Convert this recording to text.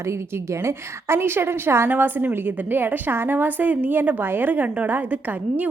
മാറിയിരിക്കുകയാണ്. അനീഷേട്ടൻ ഷാനവാസിനെ വിളിക്കുന്നുണ്ട്. എടാ ഷാനവാസേ, നീ എന്റെ വയറ് കണ്ടോടാ, ഇത് കഞ്ഞി.